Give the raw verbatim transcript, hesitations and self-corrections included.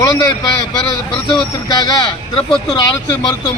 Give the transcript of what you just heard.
குழந்தை ப- பிர- பிரசவத்திற்காக திருப்பத்தூர் அரசு மருத்துவ.